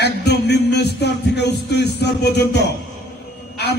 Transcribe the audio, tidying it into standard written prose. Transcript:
একদম নিম্ন স্তর থেকে উচ্চ স্তর পর্যন্ত। আমি।